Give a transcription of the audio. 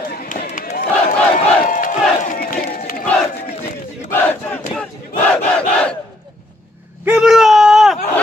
Kiper.